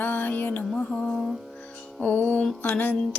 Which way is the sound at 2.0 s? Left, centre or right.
Left.